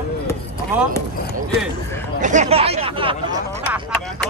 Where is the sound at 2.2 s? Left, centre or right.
Right.